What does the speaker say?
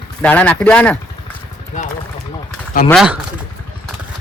દાણા નાખી દેવાના હમણાં.